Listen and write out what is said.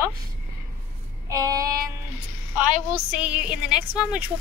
Off. And I will see you in the next one, which will